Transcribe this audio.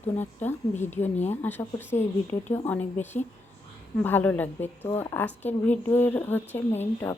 নতুন একটা ভিডিও নিয়ে। আশা করছি এই ভিডিওটি অনেক বেশি ভালো লাগবে। তো আজকের ভিডিওর হচ্ছে মেইন।